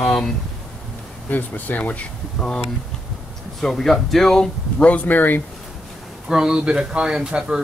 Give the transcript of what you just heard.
Here's my sandwich. So we got dill, rosemary, growing a little bit of cayenne pepper.